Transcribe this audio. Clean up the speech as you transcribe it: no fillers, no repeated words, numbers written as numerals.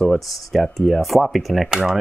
So it's got the floppy connector on